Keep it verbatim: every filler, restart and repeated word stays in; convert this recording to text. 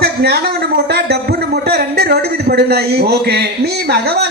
జ్ఞానం ఉన్న మూట, డబ్బున్న మూట రెండు రోడ్డు మీద పడున్నాయి. ఓకే. మీ మగవాళ్ళు.